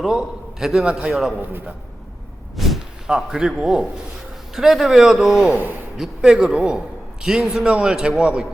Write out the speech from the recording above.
대등한 타이어라고 봅니다. 그리고 tread wear도 600으로 긴 수명을 제공하고 있고요.